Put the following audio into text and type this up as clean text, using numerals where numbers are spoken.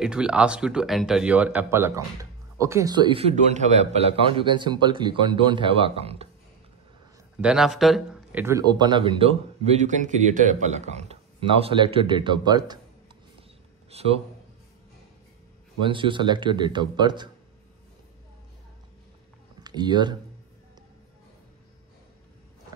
It will ask you to enter your Apple account. Okay, so if you don't have an Apple account, you can simply click on don't have an account. Then after, it will open a window where you can create an Apple account. Now select your date of birth. So once you select your date of birth, year,